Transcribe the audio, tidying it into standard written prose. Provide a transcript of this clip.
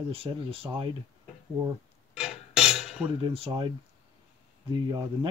Either set it aside or put it inside. The